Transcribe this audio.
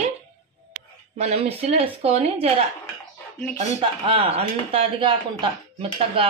మనం మిక్సీలో వేసుకొని జర అంత అది కాకుండా మెత్తగా.